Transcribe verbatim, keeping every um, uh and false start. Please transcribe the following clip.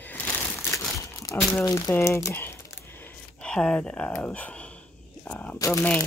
A really big head of um, romaine.